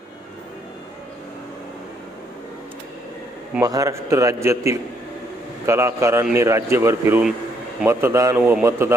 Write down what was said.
महाराष्ट्र राज्यातील कलाकारांनी राज्यभर फिरून मतदान व मतदार.